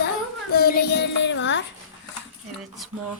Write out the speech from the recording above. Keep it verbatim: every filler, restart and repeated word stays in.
Böyle yerleri var. Evet, mor.